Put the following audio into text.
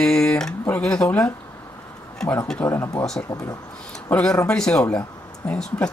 Vos lo querés doblar. Bueno, justo ahora no puedo hacerlo, pero vos lo querés romper y se dobla. Es un plástico.